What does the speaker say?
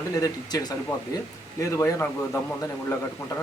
లేదంటే ఇచ్చేయండి సరిపోద్ది. లేదు భయ్య నాకు దమ్ము ఉందా నేను గుండెలో కట్టుకుంటాను.